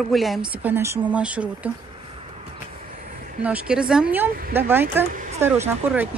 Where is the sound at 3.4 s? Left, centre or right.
Centre.